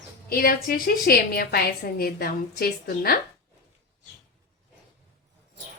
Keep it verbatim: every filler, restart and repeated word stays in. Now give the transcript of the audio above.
ఇది వచ్చేసి సేమియా పాయసం చేద్దాం చేస్తున్నా.